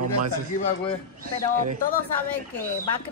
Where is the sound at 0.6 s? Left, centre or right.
Centre.